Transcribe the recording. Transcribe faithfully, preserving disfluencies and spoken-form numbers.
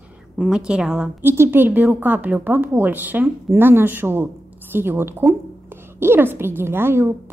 материала. И теперь беру каплю побольше, наношу середку и распределяю.